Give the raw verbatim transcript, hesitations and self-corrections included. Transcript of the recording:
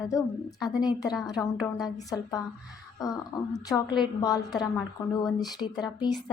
ಅದು ಅದನ್ನೇ ಈ ಥರ ರೌಂಡ್ ರೌಂಡಾಗಿ ಸ್ವಲ್ಪ ಚಾಕ್ಲೇಟ್ ಬಾಲ್ ಥರ ಮಾಡಿಕೊಂಡು ಒಂದಿಷ್ಟು ಈ ಥರ ಪೀಸ್.